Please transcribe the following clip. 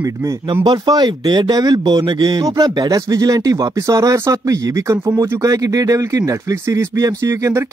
Mid में। Number 5, Daredevil Born Again. तो अपना बैडएस विजिलेंटी वापस आ रहा है और साथ में ये भी कंफर्म हो चुका है कि डेयरडेविल की नेटफ्लिक्स सीरीज भी एमसीयू के अंदर।